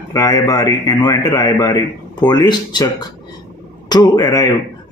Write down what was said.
రాయబారి, ఎన్వాయ్ అంటే రాయబారి. Police check to arrive.